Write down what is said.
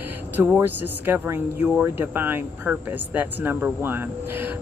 Towards discovering your divine purpose. That's number one.